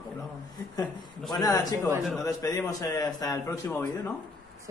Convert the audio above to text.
Pues nada, chicos, nos despedimos hasta el próximo vídeo, ¿no?